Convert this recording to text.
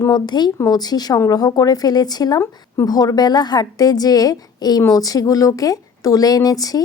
মধ্যেই মছি সংগ্রহ করে ফেলেছিলাম। ভোরবেলা হাঁটতে যেয়ে এই মছিগুলোকে তুলে এনেছি।